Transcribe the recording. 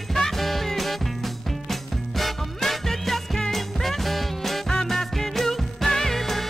Touch me, a man that just can't miss. I'm asking you, baby.